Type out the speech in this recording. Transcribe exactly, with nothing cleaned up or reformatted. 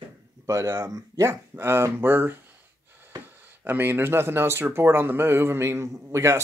But, um, yeah, um, we're, I mean, there's nothing else to report on the move. I mean, we got